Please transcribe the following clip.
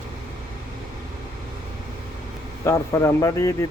তারপরে আমরা দিয়ে।